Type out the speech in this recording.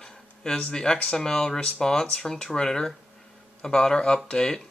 Is the XML response from Twitter about our update.